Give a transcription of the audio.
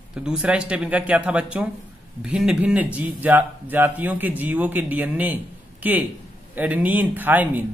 तो दूसरा स्टेप इनका क्या था बच्चों, भिन्न भिन्न जातियों के जीवों के डीएनए के एडेनिन, थायमिन।